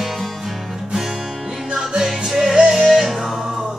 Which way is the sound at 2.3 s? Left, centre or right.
Centre.